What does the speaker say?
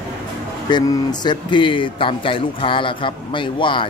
เป็นเซตที่ตามใจลูกค้าแล้วครับ ไม่ว่า